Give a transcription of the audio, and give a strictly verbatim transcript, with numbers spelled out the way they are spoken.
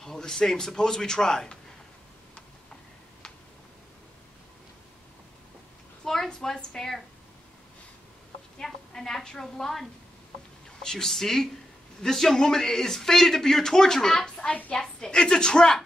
All the same, suppose we try. Florence was fair. Yeah, a natural blonde. Don't you see? This young woman is fated to be your torturer. Perhaps I've guessed it. It's a trap!